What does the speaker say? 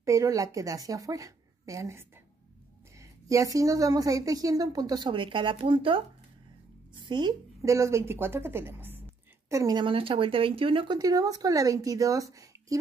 pero la que da hacia afuera. Vean esta. Y así nos vamos a ir tejiendo un punto sobre cada punto, ¿sí? De los 24 que tenemos. Terminamos nuestra vuelta 21, continuamos con la 22 y